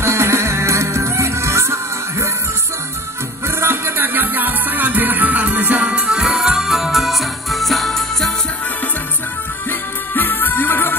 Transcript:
รำกันแบบยาวๆสักงานเพลงกันนะจ๊ะ อยู่กัน